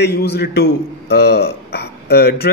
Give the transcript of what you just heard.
Used to dress.